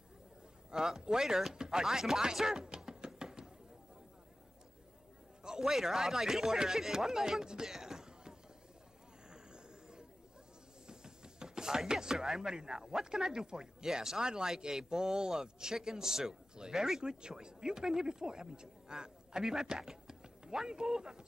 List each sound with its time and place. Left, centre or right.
0.7 s speech: centre
5.6 s speech: centre
9.3 s a sound: right
10.9 s speech: centre
17.0 s speech: centre